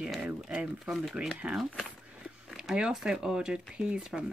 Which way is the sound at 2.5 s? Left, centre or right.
Centre.